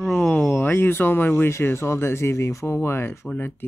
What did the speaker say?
Bro, I use all my wishes, all that saving for what? For nothing.